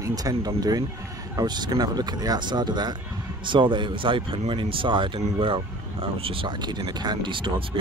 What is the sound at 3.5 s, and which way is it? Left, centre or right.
Speech, right.